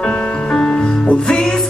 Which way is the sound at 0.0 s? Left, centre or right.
Left.